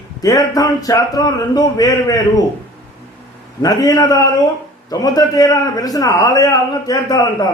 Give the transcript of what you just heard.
తీర్థం క్షేత్రం రెండు వేరు వేరు. నదీనదాలు సముద్ర తీరాన్ని వెలిసిన ఆలయాలను తీర్థాలంటారు.